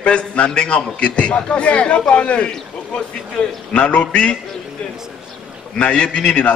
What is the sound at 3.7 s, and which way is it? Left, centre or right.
Speech, left.